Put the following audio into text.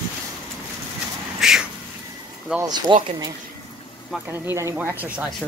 With all this walking, man, I'm not gonna need any more exercise for